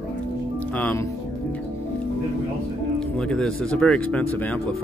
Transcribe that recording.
Look at this. It's a very expensive amplifier.